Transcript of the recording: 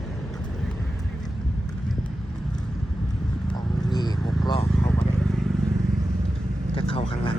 ตรงนี้หกล้อเข้าบ่ได้ จะเข้าข้างหลัง